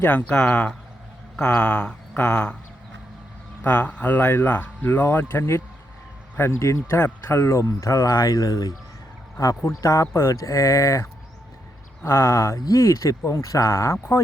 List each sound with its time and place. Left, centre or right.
0.0 s speech: left
3.6 s speech: centre; by 12.5 s left
12.5 s speech: left